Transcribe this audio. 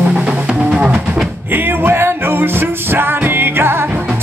He wear no shoe shine, he got.